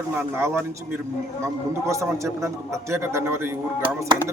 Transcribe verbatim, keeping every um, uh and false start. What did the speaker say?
నన్ను ఆహ్వానించి మీరు మా ముందుకు వస్తామని చెప్పినందుకు ప్రత్యేక ధన్యవాదాలు ఈ ఊరు గ్రామస్తులందరూ.